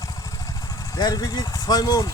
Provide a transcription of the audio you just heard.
1.5 বিঘি 6 মন।